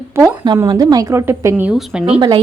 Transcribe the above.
இப்போது நம்ம வந்து micro tip pen use பண்ணி ரொம்ப.